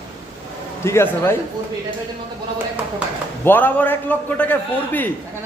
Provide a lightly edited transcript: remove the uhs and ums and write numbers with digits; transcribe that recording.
ঠিক আছে ভাই। 4B, এটা পেয়ে যাবেন মাত্র বরাবর 1 লক্ষ টাকা। বরাবর 1 লক্ষ টাকায় 4B। এখানে।